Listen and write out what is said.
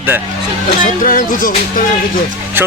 Satyanarayan Puja, Satyanarayan Puja.